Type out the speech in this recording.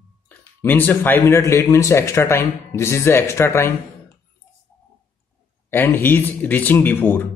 Means 5 minutes late means extra time. This is the extra time and he is reaching before.